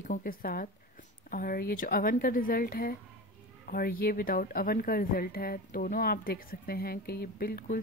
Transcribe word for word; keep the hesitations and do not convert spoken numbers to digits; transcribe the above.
के साथ। और ये जो अवन का रिज़ल्ट है और ये विदाउट अवन का रिज़ल्ट है, दोनों आप देख सकते हैं कि ये बिल्कुल।